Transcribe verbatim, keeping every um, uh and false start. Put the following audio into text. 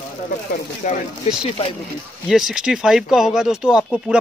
सत्तर रुपये, seven sixty five rupees. ये सिक्सटी फाइव का होगा दोस्तों, आपको पूरा।